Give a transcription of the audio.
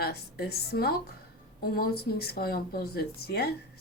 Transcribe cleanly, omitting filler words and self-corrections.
Smok umocnił swoją pozycję.